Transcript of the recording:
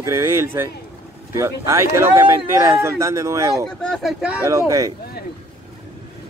Suscribirse. Ay, que lo que mentira, se soltan de nuevo. ¿Qué lo que?